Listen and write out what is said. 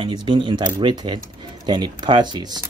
It's been integrated, then it passes.